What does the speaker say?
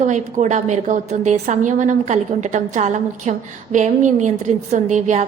వైపు కూడా మెరుగవుతుంది. సంయమనం కలిగి ఉండటం చాలా ముఖ్యం. వ్యయం నియంత్రిస్తుంది.